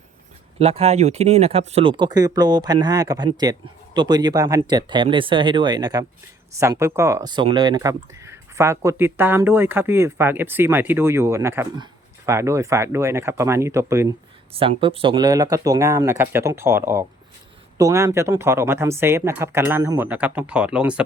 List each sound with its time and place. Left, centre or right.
0.6 s speech: right; by 21.0 s centre